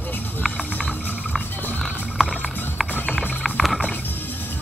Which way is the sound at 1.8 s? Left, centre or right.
Centre.